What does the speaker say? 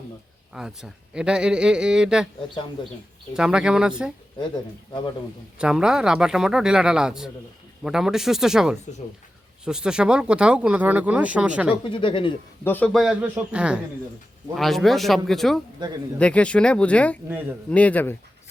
আচ্ছা, এটা এটা চাম দেখেন। চামড়া কেমন আছে? এই দেখেন, রাবারটার মতন। চামড়া রাবার টমেটো ঢিলা ঢালা আছে, মোটামুটি সুস্থ সবল। সুস্থ সবল, কোথাও কোনো ধরনের কোনো সমস্যা নেই। সবকিছু দেখে নিয়ে যাবে। দর্শক ভাই আসবে, সবকিছু দেখে নিয়ে যাবে। আসবে, সবকিছু দেখে নিয়ে যাবে। দেখে শুনে বুঝে নিয়ে যাবে। নিয়ে যাবে।